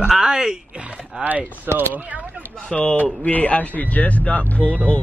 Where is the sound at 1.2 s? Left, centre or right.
Right.